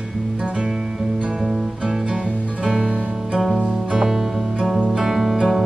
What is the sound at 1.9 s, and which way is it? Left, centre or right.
Music, centre.